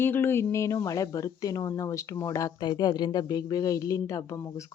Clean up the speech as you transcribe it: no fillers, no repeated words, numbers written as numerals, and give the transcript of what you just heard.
ಈಗಲೂ ಇನ್ನೇನು ಮಳೆ ಬರುತ್ತೇನೋ ಅನ್ನೋವಷ್ಟು ಮೋಡ ಆಗ್ತಾ ಇದೆ. ಅದರಿಂದ ಬೇಗ ಬೇಗ ಇಲ್ಲಿಂದ ಹಬ್ಬ ಮುಗಿಸ್ಕೊಂಡು.